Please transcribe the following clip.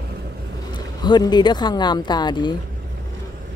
เพลินดีเด้อค่ะ งามตาดี